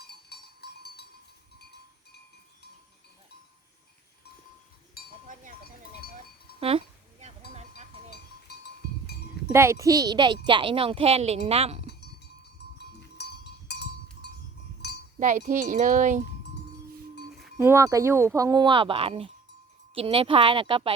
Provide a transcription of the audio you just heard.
ฮะ ได้ที่ได้ใจน้องแทนเล่นน้ำ ได้ที่เลย งัวก็อยู่เพราะงัวบาดนี่ กินในพายนะก็ไป